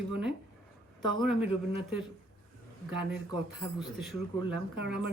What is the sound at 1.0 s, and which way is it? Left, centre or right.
Speech, centre.